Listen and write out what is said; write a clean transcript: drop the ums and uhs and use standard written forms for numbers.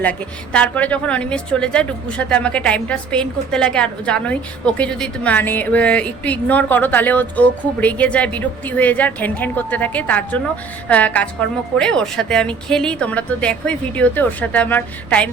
লাগে। তারপরে যখন অনিমেষ চলে যায়, ডুগ্গুর সাথে আমাকে টাইমটা স্পেন্ড করতে লাগে। আর জানোই, ওকে যদি মানে একটু ইগনোর করো তাহলে ও খুব রেগে যায়, বিরক্তি হয়ে যায়, খ্যান খ্যান করতে থাকে। তার জন্য কাজকর্ম করে ওর সাথে আমি খেলি। তোমরা তো দেখোই ভিডিওতে, ওর সাথে আমার টাইম।